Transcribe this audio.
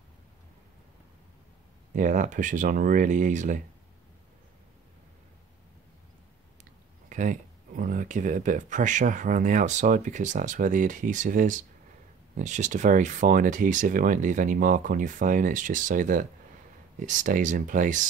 Yeah, that pushes on really easily. Okay, I want to give it a bit of pressure around the outside because that's where the adhesive is. And it's just a very fine adhesive, it won't leave any mark on your phone, it's just so that it stays in place.